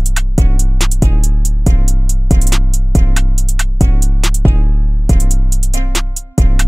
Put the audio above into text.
(no speech)